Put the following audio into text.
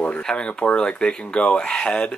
Having a porter, like they can go ahead.